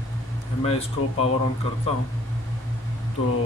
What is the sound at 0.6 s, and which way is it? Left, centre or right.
Speech, centre.